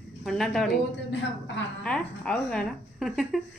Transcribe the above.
उन्ना धोड़ी। ओह् ते में आना। हैं? आओगा ना?